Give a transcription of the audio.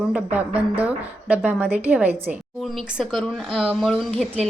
बंद डब्यामध्ये ठेवायचे. गूळ मिक्स करून मळून घेतलेला.